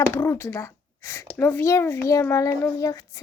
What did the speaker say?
Brudna. No wiem, wiem, ale no ja chcę.